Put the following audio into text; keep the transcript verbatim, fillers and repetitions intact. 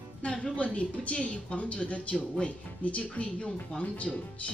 那如果你不介意黄酒的酒味，你就可以用黄酒去。